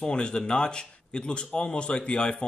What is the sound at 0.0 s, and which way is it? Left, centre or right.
Speech, left.